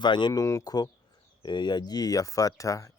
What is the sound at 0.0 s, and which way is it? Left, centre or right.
Speech, left.